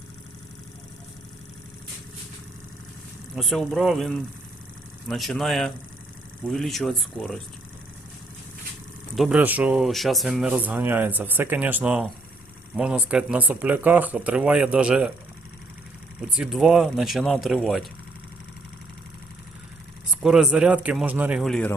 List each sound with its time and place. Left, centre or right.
3.3 s speech: centre
9.1 s speech: centre
16.3 s speech: centre
20.2 s speech: centre